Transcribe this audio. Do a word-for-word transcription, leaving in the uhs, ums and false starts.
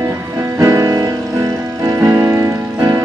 (no speech)